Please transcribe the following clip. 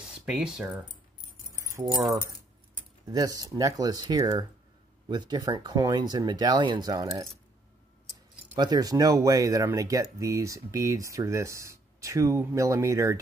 Spacer for this necklace here with different coins and medallions on it. But there's no way that I'm going to get these beads through this 2 millimeter.